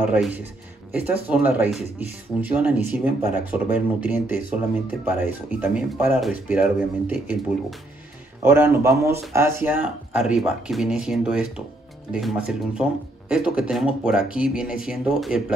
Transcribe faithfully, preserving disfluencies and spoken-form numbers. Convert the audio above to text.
Raíces. Estas son las raíces y funcionan y sirven para absorber nutrientes, solamente para eso, y también para respirar obviamente el bulbo. Ahora nos vamos hacia arriba, que viene siendo esto. Déjenme hacerle un zoom. Esto que tenemos por aquí viene siendo el